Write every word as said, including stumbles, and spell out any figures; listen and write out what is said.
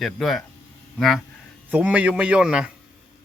เจ็ดด้วย นะ ซุ้มไม่ยุบไม่ย่นนะ